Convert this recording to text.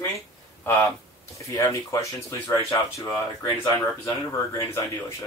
Me. If you have any questions, please reach out to a Grand Design representative or a Grand Design dealership.